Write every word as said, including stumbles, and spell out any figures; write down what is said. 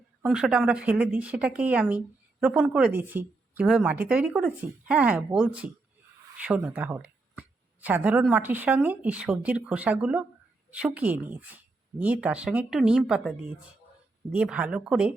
অংশটা আমরা ফেলে দিই, সেটাকেই আমি রোপণ করে দিয়েছি। কীভাবে মাটি তৈরি করেছি? হ্যাঁ হ্যাঁ বলছি, শোনো তাহলে। সাধারণ মাটির সঙ্গে এই সবজির খোসাগুলো শুকিয়ে নিয়েছি, নিয়ে তার সঙ্গে একটু নিম পাতা দিয়েছি, দিয়ে ভালো করে।